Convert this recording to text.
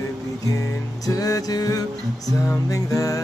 Begin to do something that.